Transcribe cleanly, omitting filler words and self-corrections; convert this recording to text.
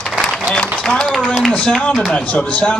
And Tyler ran the sound tonight, so if the sound